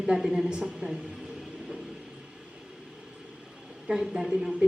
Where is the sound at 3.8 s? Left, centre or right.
Centre.